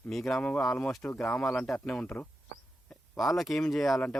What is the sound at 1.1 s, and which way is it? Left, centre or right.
Speech, left.